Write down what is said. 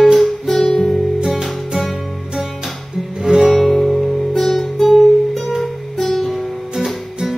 (no speech)